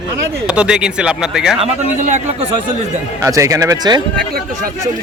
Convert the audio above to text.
কত দিয়ে কিনছিল আপনার থেকে? আমার তো নিজের 1,46,000 দেন। আচ্ছা, এখানে বেচছে 1,47,000।